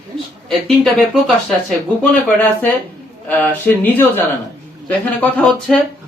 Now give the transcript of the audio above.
এই তিনটা বিয়ে প্রকাশ্যে আছে, গোপনে কয়টা আছে সে নিজেও জানে না। তো এখানে কথা হচ্ছে,